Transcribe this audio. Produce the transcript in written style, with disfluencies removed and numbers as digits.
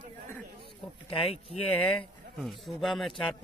उसको पिटाई किए हैं सुबह में 4।